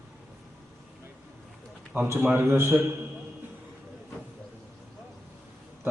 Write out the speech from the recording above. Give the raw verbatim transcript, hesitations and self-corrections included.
आमचे मार्गदर्शक.